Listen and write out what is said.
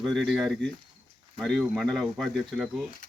రెడ్డి గారికి మరియు మండల ఉపాధ్యక్షులకు.